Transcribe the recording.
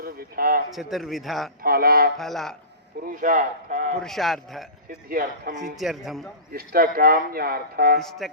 చతుర్విధ ఫల పురుషార్థ సిద్ధ్యర్థం ఇష్టకామ్యార్థ.